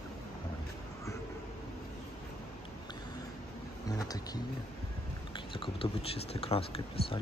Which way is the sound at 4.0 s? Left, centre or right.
Centre.